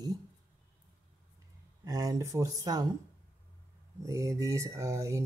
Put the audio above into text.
And for some, these in